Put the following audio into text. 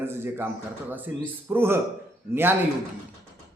जे काम करतात असे निस्पृह ज्ञानयोगी.